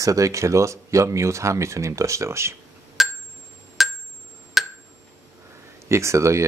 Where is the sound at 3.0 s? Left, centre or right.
Centre.